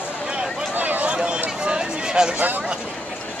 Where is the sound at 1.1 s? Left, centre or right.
Centre.